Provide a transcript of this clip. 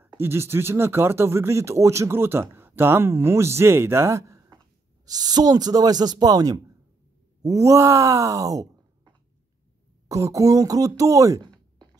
И действительно, карта выглядит очень круто. Там музей, да? Солнце давай заспауним. Вау! Какой он крутой!